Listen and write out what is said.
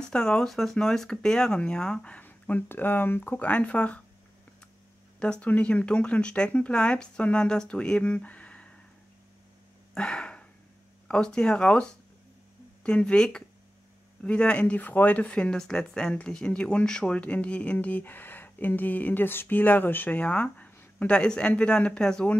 Daraus was Neues gebären, ja. Und guck einfach, dass du nicht im Dunkeln stecken bleibst, sondern dass du eben aus dir heraus den Weg wieder in die Freude findest letztendlich, in die Unschuld, in das Spielerische, ja. Und da ist entweder eine Person,